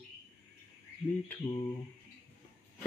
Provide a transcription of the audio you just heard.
Me too.